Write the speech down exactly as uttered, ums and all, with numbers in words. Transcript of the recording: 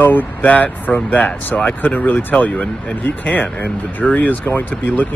That from that, so I couldn't really tell you, and, and he can't, and the jury is going to be looking.